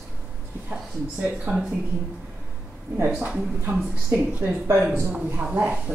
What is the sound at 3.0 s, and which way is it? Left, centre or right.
Speech, centre.